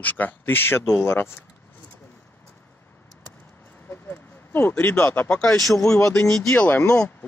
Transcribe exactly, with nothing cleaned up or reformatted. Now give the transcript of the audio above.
Тысяча долларов. Ну, ребята, пока еще выводы не делаем, но.